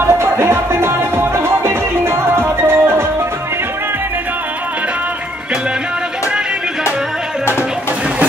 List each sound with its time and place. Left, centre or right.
0.0 s music: right